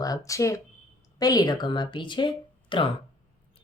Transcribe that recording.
છે. પહેલી રકમ આપી છે 3.